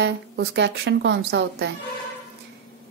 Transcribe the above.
उसका एक्शन कौन सा होता है?